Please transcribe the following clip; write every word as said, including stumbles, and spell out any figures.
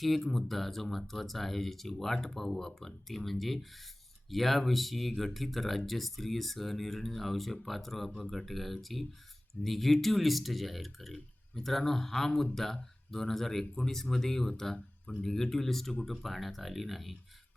एक मुद्दा जो महत्त्वाचा आहे, ज्याची वाट पाहू आपण, ती म्हणजे याविषयी गठीत राज्यस्तरीय सहनिर्णय आवश्यक पात्र घटकाची निगेटिव्ह लिस्ट जाहीर करेल. मित्रांनो, हा मुद्दा दोन हजार एकोणीसमध्येही होता, पण निगेटिव्ह लिस्ट कुठं पाहण्यात आली नाही.